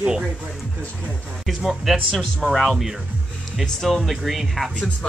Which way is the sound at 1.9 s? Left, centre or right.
Centre.